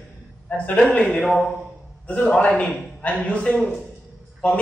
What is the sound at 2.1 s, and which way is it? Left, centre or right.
A man's voice, centre.